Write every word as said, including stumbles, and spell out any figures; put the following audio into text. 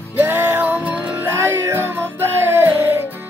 Yeah, I'm gonna lay you on my back.